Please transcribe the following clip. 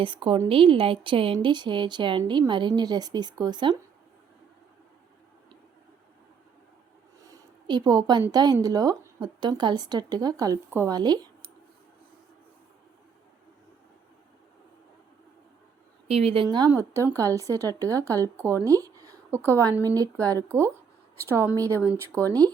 చేసుకోండి, లైక్ చేయండి, షేర్ చేయండి మరిన్ని రెసిపీస్ కోసం. ఈ పోపు అంతా ఇందులో మొత్తం కలిసేటట్టుగా కలుపుకోవాలి. ఈ విధంగా మొత్తం కలిసేటట్టుగా కలుపుకొని ఒక 1 మినిట్ వరకు స్టవ్ మీద ఉంచుకొని.